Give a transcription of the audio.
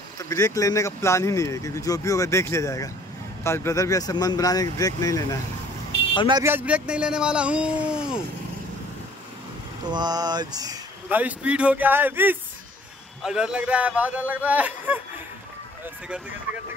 तो ब्रेक लेने का प्लान ही नहीं है, क्योंकि जो भी होगा देख लिया जाएगा। तो आज ब्रदर भी ऐसे मन बनाने की ब्रेक नहीं लेना है, और मैं भी आज ब्रेक नहीं लेने वाला हूँ। तो आज भाई स्पीड हो गया है 20 और डर लग रहा है, बहुत डर लग रहा है। ऐसे करते करते करते।